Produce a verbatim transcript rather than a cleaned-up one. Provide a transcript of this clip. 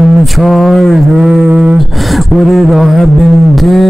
The Chargers, would it all have been